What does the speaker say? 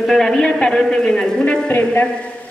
Todavía aparecen en algunas prendas.